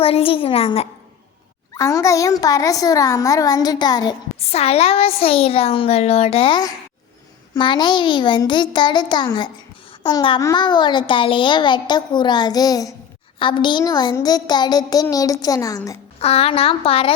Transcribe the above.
ஒளிஞ்சிக்கிறாங்க. அங்கேயும் பரசுராமர் வந்துட்டாரு. சலவை செய்கிறவங்களோட மனைவி வந்து தடுத்தாங்க. உங்கள் அம்மாவோட தலையை வெட்டக்கூடாது அப்படின்னு வந்து தடுத்து நிறுத்தினாங்க. ஆனால்.